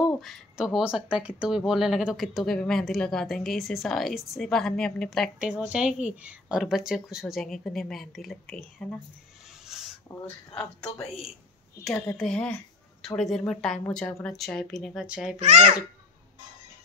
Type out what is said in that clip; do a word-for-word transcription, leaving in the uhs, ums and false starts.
तो हो सकता है कित्तू भी बोलने लगे तो कित्तू के भी मेहंदी लगा देंगे। इसी इसी बहाने अपनी प्रैक्टिस हो जाएगी और बच्चे खुश हो जाएंगे कि उन्हें मेहंदी लग गई है ना। और अब तो भाई क्या कहते हैं, थोड़ी देर में टाइम हो जाए अपना चाय पीने का, चाय पियेंगे आज।